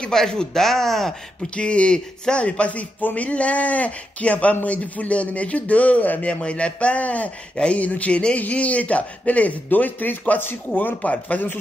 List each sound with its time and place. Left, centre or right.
0.1 s speech: centre
1.6 s speech: centre